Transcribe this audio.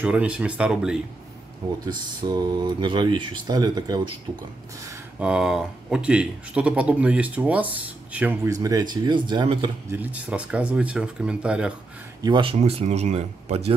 В районе 700 рублей. Вот, из нержавеющей стали такая вот штука. Окей, что-то подобное есть у вас? Чем вы измеряете вес, диаметр? Делитесь, рассказывайте в комментариях. И ваши мысли нужны. Поддерживайте.